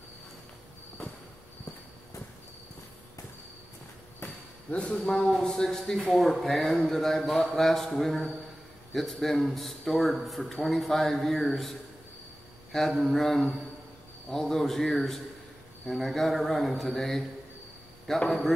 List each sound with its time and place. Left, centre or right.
4.2 s a sound: left
4.9 s speech: centre
5.2 s speech: centre
12.9 s speech: centre